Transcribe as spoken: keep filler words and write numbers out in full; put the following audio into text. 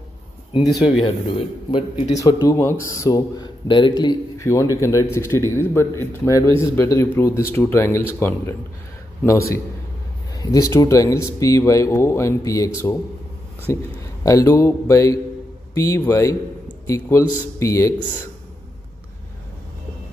In this way we have to do it, but it is for two marks, so directly if you want you can write sixty degrees, but it, my advice is better you prove these two triangles congruent. Now see, these two triangles P Y O and P X O. See, I'll do by P Y equals P X.